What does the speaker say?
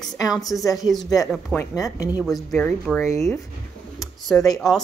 Ounces at his vet appointment, and he was very brave. So they all